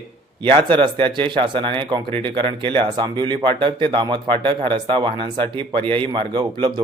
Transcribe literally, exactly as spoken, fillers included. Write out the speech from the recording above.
याच रस्त्याचे शासनाने काँक्रिटीकरण केल्यास आंबिवली फाटक ते दामत फाटक हा रस्ता वाहनांसाठी पर्यायी मार्ग उपलब्ध.